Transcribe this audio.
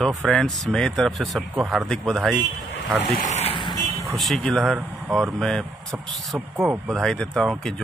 तो फ्रेंड्स, मेरी तरफ से सबको हार्दिक बधाई, हार्दिक खुशी की लहर, और मैं सबको बधाई देता हूं कि जो।